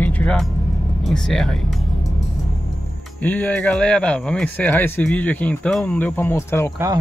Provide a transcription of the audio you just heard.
Gente já encerra aí. E aí, galera, vamos encerrar esse vídeo aqui então. Não deu pra mostrar o carro.